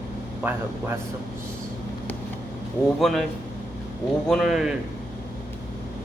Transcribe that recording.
왔어. 5번을.